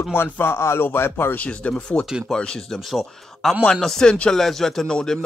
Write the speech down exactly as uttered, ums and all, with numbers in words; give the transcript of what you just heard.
Man from all over the parishes, them fourteen parishes them. So a man not centralized right now, them.